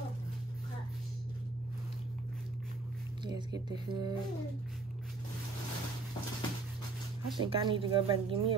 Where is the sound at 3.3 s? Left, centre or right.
Centre.